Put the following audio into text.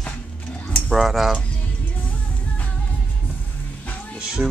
And I brought out the shoe.